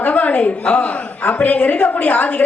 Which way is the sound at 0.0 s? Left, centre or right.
Left.